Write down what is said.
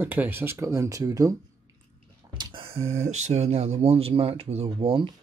Okay, so that's got them two done. So now the ones marked with a 1.